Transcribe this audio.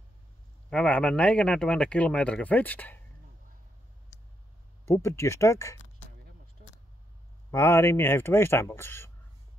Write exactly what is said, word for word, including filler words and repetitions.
Nou, we hebben negenentwintig kilometer gefietst. Poepertje stuk. Maar Remy heeft twee stempels.